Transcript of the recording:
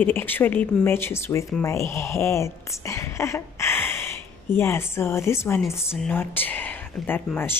It actually matches with my hat. Yeah, so this one is not that much.